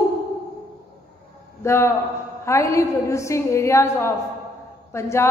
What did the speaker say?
the highly producing areas of Punjab.